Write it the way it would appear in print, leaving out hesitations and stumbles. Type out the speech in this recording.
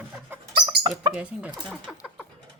예쁘게 생겼죠?